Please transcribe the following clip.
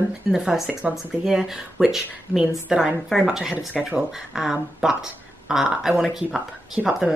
In the first 6 months of the year, which means that I'm very much ahead of schedule, but I want to keep up the